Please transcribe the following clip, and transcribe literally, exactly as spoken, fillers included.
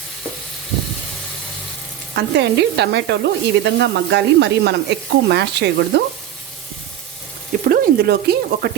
అంతే అండి, టమాటోలు ఈ విధంగా మగ్గాలి, మరి మనం ఎక్కువ మ్యాష్ చేయకూడదు. ఇప్పుడు ఇందులోకి ఒక